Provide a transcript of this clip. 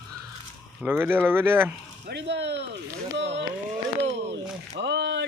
লগাই দিয়া, লগাই দিয়া। হৰি বল, হৰি বল, হৰি বল।